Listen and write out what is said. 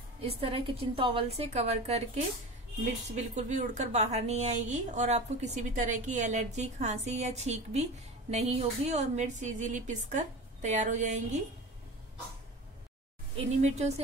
इस तरह kitchen towel से कवर करके मिर्च बिल्कुल भी उड़कर बाहर नहीं आएगी और आपको किसी भी तरह की एलर्जी, खांसी या छींक भी नहीं होगी और मिर्च इजीली पिसकर तैयार हो जाएंगी। इन्हीं मिर्चों से।